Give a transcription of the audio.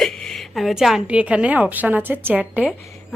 আমি বলছি আন্টি এখানে অপশান আছে চ্যাটে।